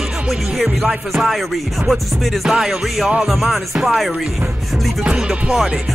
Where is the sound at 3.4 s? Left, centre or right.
Right.